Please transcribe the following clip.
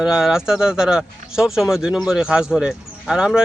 রাস্তাটা তারা সব সময় 2 নম্বরে কাজ করে। আর আমরা।